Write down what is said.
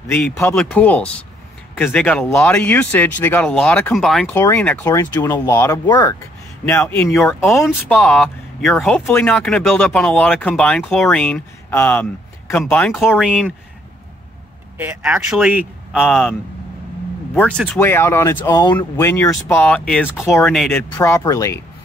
The public pools, because they got a lot of usage. They got a lot of combined chlorine. That chlorine's doing a lot of work. Now, in your own spa, you're hopefully not going to build up on a lot of combined chlorine. Combined chlorine actually works its way out on its own when your spa is chlorinated properly.